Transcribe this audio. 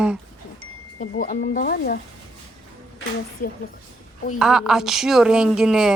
Ya bu anlamda var ya. Biraz siyahlık. O iyi Aa, geliyor. Açıyor rengini.